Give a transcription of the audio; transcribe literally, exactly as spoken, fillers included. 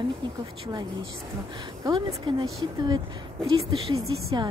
Памятников человечества. Коломенское насчитывает триста шестьдесят.